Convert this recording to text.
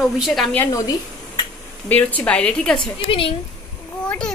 অভিষেক, আমি আর নদী বেরোচ্ছি বাইরে, ঠিক আছে? ইভিনিং।